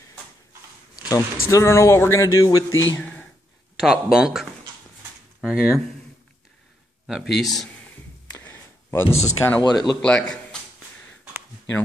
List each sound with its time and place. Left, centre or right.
0.9 s speech: left
3.0 s speech: centre
3.7 s speech: centre
7.1 s speech: centre
8.4 s a sound: left
9.6 s speech: left
10.0 s speech: centre